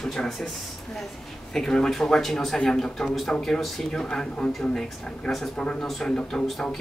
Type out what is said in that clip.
Muchas gracias. Gracias. Thank you very much for watching us. I am Dr. Gustavo Quiroz. See you and until next time. Gracias por vernos. Soy el Dr. Gustavo.